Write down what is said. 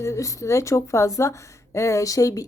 Üstüne çok fazla şey bir